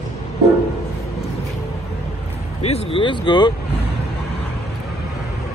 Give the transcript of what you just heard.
It's good. It's good.